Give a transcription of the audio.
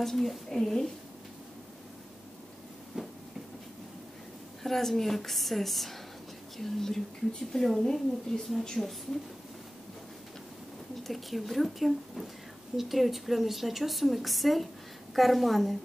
Размер L. Размер XS. Такие вот брюки утепленные, внутри с начесом. Вот такие брюки. Внутри утепленные с начесом, XL. Карманы.